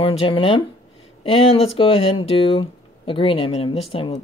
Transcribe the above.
Orange M&M. And let's go ahead and do a green M&M. This time we'll